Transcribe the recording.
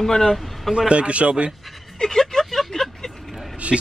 I'm going to Thank you, Shelby. She